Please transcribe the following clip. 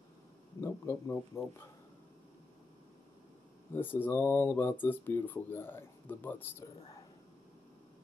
Nope, nope, nope, nope. This is all about this beautiful guy, the Buttster.